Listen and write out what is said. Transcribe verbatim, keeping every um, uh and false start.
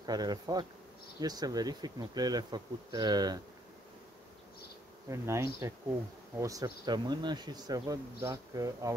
Care îl fac este să verific nucleele făcute înainte cu o săptămână și să văd dacă au.